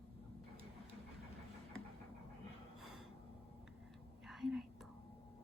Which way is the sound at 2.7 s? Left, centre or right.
Centre.